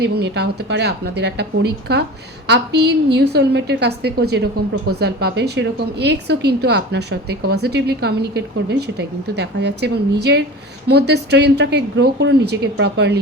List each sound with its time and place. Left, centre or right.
0.0 s a woman's voice: right